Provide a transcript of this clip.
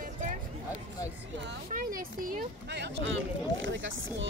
That's nice. Hi, nice to see you. Hi, I'm like a small.